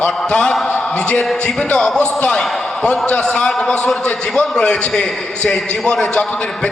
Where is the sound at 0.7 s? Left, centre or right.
Left.